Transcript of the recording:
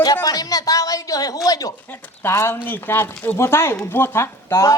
એ પણ એમને તાવ આવી ગયો હે, હુવા ગયો. તાવની ચાર, ઊભો થાય, ઊભો થા. તાવ.